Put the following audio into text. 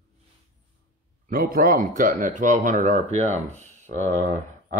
No problem cutting at 1200 RPMs. I